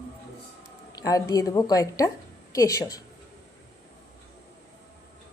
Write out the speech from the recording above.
আর দিয়ে দেবো কয়েকটা কেশর।